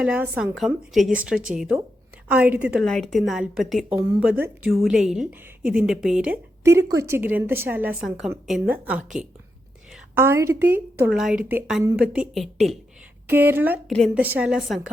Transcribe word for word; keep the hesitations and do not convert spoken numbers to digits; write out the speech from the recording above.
സംഘം രജിസ്റ്റർ ചെയ്തു. ആയിരത്തി തൊള്ളായിരത്തി നാൽപ്പത്തി ഒമ്പത് ജൂലൈയിൽ ഇതിന്റെ പേര് തിരുക്കൊച്ചി ഗ്രന്ഥശാല സംഘം എന്ന് ആക്കി. ആയിരത്തി തൊള്ളായിരത്തി അൻപത്തി എട്ടിൽ കേരള ഗ്രന്ഥശാല സംഘം.